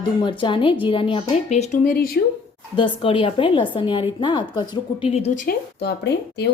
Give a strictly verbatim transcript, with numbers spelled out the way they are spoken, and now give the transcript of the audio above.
આદુ મરચાં અને જીરાની આપણે પેસ્ટ ઉમેરીશું. દસ કળી આપણે લસણની આ રીતના અધકચરું કૂટી લીધું છે, તો આપણે તે.